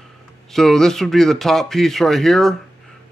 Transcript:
So this would be the top piece right here.